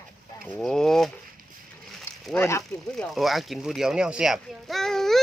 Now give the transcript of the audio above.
โอ้ โอ้ อากินผู้เดียว โอ้ อากินผู้เดียวแนวแซ่บ